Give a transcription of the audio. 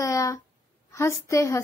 गया। हंसते।